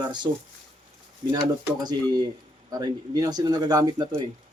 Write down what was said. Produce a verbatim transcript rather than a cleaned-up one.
Garso. Binalot ko kasi para hindi, hindi na kasi na nagagamit na to eh.